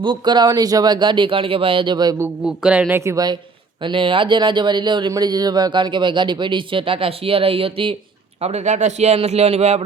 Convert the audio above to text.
Book કરાવવાની છે ભાઈ ગાડી, કારણ કે ભાઈ આજે ભાઈ બુક કરાવી નાખી ભાઈ. અને આજે ને આજે ભાઈ ડિલિવરી મળી જશે ભાઈ, કારણ કે ભાઈ ગાડી પડી છે. ટાટા સિયારા હતી, આપણે ટાટા સિયારા નથી લેવાની ભાઈ આપણે.